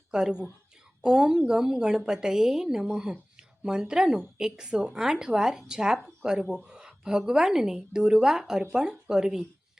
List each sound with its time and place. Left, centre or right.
0.1 s a woman's voice: centre